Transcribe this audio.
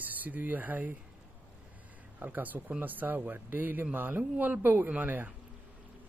Siduu yahay halkaasuu ku nastaa, waa daily, maalin walba wuu imanayaa.